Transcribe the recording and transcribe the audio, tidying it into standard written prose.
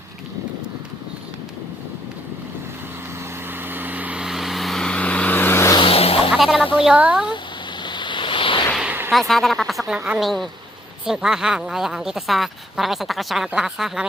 At ito naman po yung kalsada na papasok ng aming simbahan. Ayan, dito sa Barangay Santa Cruz ng Plaza. Mamaya.